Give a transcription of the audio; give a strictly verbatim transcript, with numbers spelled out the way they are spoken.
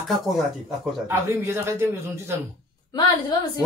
Akka akkoo isaatiif akkoo isaatiif. Afriin biyya sana keessatti deemu sun sanuma. Maali dibama si.